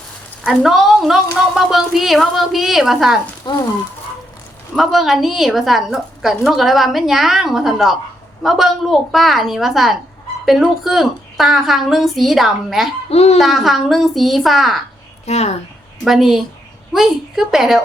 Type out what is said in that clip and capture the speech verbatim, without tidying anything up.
อันน้องน้องน้องมาเบิ่งพี่มาเบิ่งพี่ว่าซั่น อืม มาเบิ่งอันนี้ว่าซั่นนก็น้องก็เลยว่าแม่นหยังว่าซั่นดอก มาเบิ่งลูกป้านี่ว่าซั่นเป็นลูกครึ่ง ตาข้างหนึงสีดำแหม อืม ตาข้างหนึงสีฟ้า ค่ะ บัดนี้เฮ้ยคือแปลกแท้